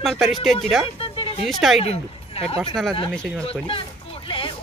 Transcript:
ಮಲ್ಪರೆ ಇಷ್ಟ ಇಜ್ಜಿಡ insta ID ಉಂಡು, ಪರ್ಸನಲ್ ಆದ್ಲ ಮೆಸೇಜ್ ಮಲ್ಪೊಲಿ.